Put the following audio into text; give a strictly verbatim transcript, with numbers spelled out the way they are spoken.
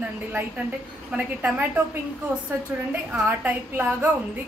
అండి. లైట్ అంటే మనకి టమాటో పింక్ వస్తుంది చూడండి, ఆ టైప్ లాగా ఉంది.